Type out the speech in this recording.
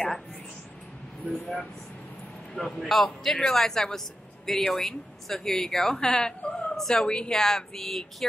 Yeah. Oh, didn't realize I was videoing, so here you go. So we have the